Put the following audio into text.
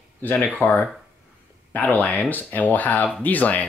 Zendikar battle lands, and we'll have these lands.